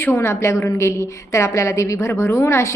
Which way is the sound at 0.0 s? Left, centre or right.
Left.